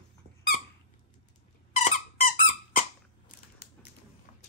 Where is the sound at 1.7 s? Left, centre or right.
Left.